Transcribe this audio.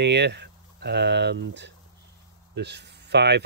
Here, and there's 5